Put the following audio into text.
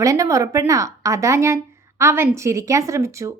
അവളെന്റെ മുറപ്പെണ്ണ, അതാ ഞാൻ. അവൻ ചിരിക്കാൻ ശ്രമിച്ചു.